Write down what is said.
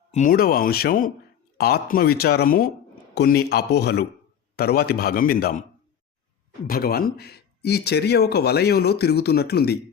మూడవ అంశం ఆత్మవిచారము, కొన్ని అపోహలు. తరువాతి భాగం విందాం. భగవాన్, ఈ చర్య ఒక వలయంలో తిరుగుతున్నట్లుంది.